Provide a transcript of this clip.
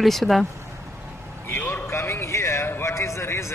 Сюда.